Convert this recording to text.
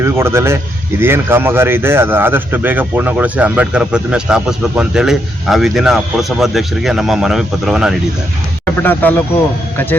ಕಿವಿಗೊಡದಲ್ಲೇ ಇದೇನು ಕಾಮಗಾರಿ ಇದೆ, ಅದು ಆದಷ್ಟು ಬೇಗ ಪೂರ್ಣಗೊಳಿಸಿ ಅಂಬೇಡ್ಕರ್ ಪ್ರತಿಮೆ ಸ್ಥಾಪಿಸಬೇಕು ಅಂತೇಳಿ ನಾವು ಈ ದಿನ ಪುರಸಭಾಧ್ಯಕ್ಷರಿಗೆ ನಮ್ಮ ಮನವಿ ಪತ್ರವನ್ನು ನೀಡಿದ್ದಾರೆ. ಪಿರಿಯಾಪಟ್ಟಣ ತಾಲೂಕು ಕಚೇರಿ.